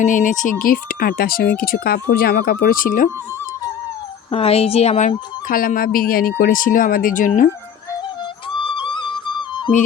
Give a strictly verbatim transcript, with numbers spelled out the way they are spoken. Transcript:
এনেছি গিফট, আর তার সঙ্গে কিছু কাপড় জামা কাপড়ও ছিল। আর এই যে আমার খালামা বিরিয়ানি করেছিল আমাদের জন্য।